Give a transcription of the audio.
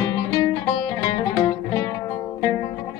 (no speech)